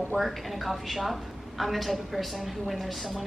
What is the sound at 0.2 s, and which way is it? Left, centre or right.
A woman's voice, centre.